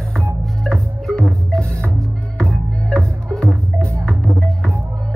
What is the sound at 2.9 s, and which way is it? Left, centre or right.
Music, centre.